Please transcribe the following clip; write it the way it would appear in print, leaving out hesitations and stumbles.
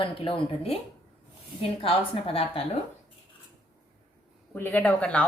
1 kilo ఉంటుంది. దీనికి కావాల్సిన పదార్థాలు: ఉల్లిగడ్డ ఒక లావు.